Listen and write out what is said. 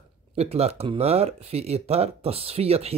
إطلاق النار في إطار تصفية.